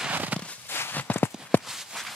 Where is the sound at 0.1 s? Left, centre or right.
Right.